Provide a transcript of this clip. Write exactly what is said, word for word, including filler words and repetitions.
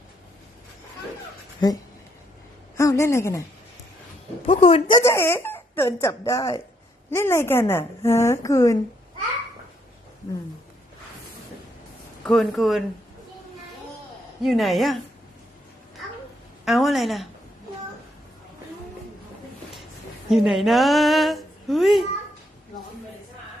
เฮ้ย อ้าวเล่นอะไรกันน่ะ พวกคุณเจ๊เจ๊เดินจับได้ เล่นอะไรกันน่ะฮะคุณ อืม คุณคุณ อยู่ไหนอะ เอาอะไรล่ะ อยู่ไหนนะ เฮ้ย